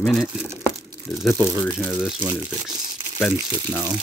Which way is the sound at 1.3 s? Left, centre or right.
Centre.